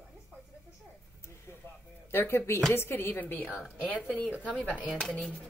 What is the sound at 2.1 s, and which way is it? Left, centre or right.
Speech, left.